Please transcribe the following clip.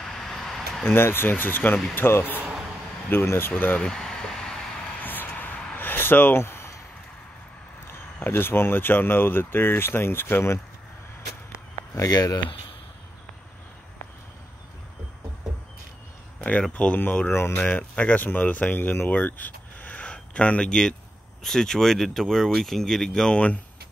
In that sense, it's going to be tough doing this without him. So I just want to let y'all know that there's things coming. I gotta pull the motor on that. I got some other things in the works. Trying to get situated to where we can get it going.